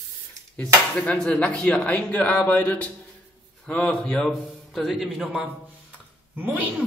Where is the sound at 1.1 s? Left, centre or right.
Centre.